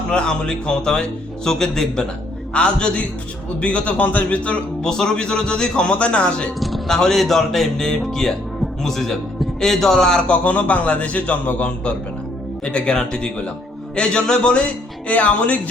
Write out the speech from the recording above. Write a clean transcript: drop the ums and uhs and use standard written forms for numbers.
আপনার আওয়ামী লীগ ক্ষমতায় চোখে দেখবে না। আর যদি বিগত 50 বছরের ভিতরে যদি ক্ষমতায় না আসে, তাহলে এই দলটা এমনি কিয়া মুছে যাবে। এই দল আর কখনো বাংলাদেশে জন্মগ্রহণ করবে না, এটা গ্যারান্টি দিয়ে গেলাম। এই জন্যই বলি, এই আওয়ামী লীগ।